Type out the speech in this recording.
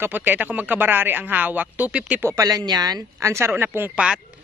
Kapot kaya ko magkabarari ang hawak. 250 po pala niyan. Ang saro na pong pot.